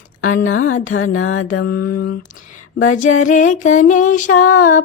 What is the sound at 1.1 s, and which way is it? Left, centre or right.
Mantra, left.